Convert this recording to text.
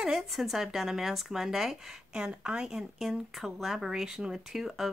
Minute since I've done a Mask Monday, and I am in collaboration with two of